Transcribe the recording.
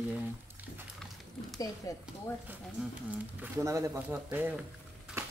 Te retuerce también. Es que una vez le pasó a Teo.